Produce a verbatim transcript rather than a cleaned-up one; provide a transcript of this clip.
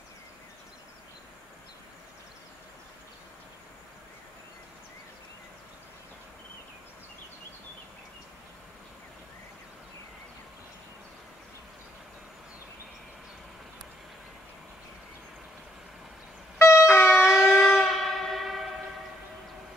(no speech)